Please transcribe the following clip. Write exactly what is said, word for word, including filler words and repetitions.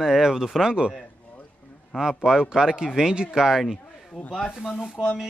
É, do frango? É, lógico, né? Rapaz, o cara que vende carne. O Batman não come.